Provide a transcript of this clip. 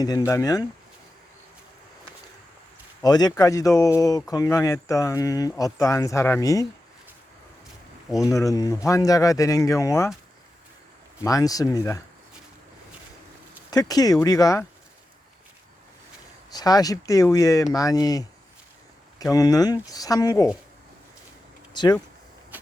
된다면 어제까지도 건강했던 어떠한 사람이 오늘은 환자가 되는 경우가 많습니다. 특히 우리가 40대 이후에 많이 겪는 삼고, 즉